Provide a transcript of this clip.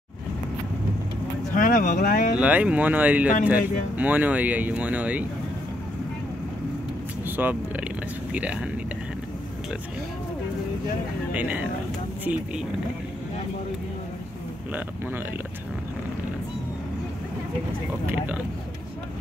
छाना भोक लाग्यो। ल है मनोहरी लोथर, मनोहरी आइयो, मनोहरी सब गाडीमा सुतिरहन् निरहन् ल छैन होइन चिल्पीमा। ल मनोहरी लोथरमा। Okay done.